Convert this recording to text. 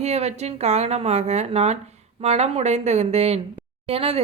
ஆகியவற்றின் காரணமாக நான் மனம் உடைந்திருந்தேன். எனது.